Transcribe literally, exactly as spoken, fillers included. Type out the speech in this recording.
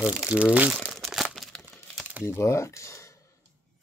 Through the box.